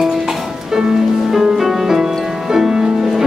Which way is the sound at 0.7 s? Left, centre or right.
Centre.